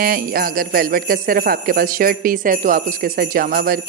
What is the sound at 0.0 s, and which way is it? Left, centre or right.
Speech, right.